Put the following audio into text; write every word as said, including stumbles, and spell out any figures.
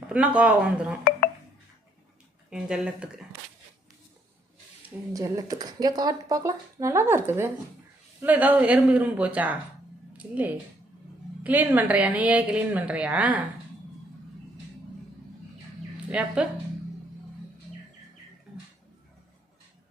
அப்படின்னா கோவம் வந்துடும் என் செல்லத்துக்கு, என் செல்லத்துக்கு. இங்கே காட்டு பார்க்கலாம், நல்லா தான் இருக்குது. இல்லை ஏதாவது எறும்பு எறும்பு போச்சா? இல்லையே. க்ளீன் பண்ணுறியா? நீயே க்ளீன் பண்ணுறியா? வேப்பு.